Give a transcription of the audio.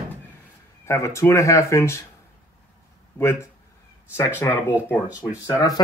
Have a 2.5 inch width section out of both boards. So we've set our